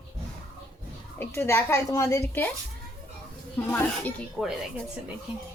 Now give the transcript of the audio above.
একটু দেখাই তোমাদেরকে মা কি কি করে রেখেছে দেখি।